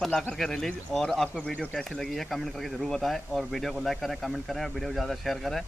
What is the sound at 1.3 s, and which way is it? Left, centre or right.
Speech, centre.